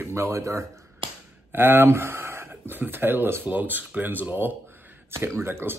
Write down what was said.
Well out there. The title of this vlog explains it all. It's getting ridiculous.